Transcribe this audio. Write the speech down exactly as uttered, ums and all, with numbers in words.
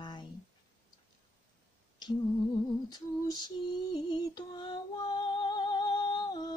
求主是大我。